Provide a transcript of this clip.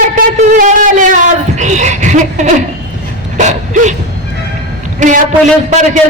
कशी वेळ आली आज. या पोलीस प्रशासन.